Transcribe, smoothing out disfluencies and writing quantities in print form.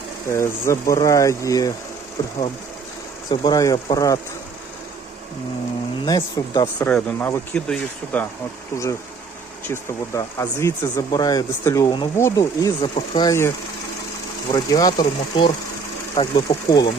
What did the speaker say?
Забирає апарат не сюди всередину, а викидає сюди. От дуже чиста вода. А звідси забирає дистильовану воду і запихає в радіатор, мотор так би по колу.